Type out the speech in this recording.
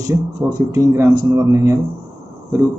For 15 grams എന്ന് പറഞ്ഞു കഴിഞ്ഞാൽ ഒരു